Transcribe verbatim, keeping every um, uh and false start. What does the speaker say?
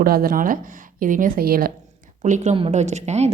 கூடாதனால எதுவுமே செய்யலை. புளிக்குழம்பு மட்டும் வச்சுருக்கேன். இது.